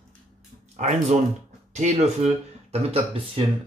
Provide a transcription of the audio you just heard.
Ein so ein Teelöffel, damit das ein bisschen